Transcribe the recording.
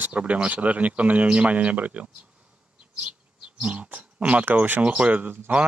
Без проблем вообще, даже никто на нее внимания не обратил. Вот. Ну, матка, в общем, выходит. Главное,